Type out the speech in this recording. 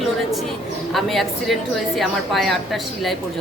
লড়েছি, আমি অ্যাক্সিডেন্ট হয়েছি, আমার পায়ে 8টা সেলাই পর্যন্ত।